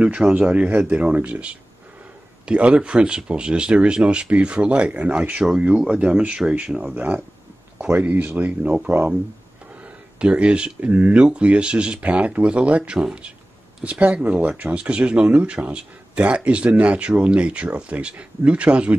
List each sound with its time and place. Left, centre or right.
0.0 s speech: centre
10.1 s speech: centre